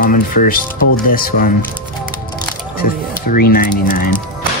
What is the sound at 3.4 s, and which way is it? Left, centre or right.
Speech, left.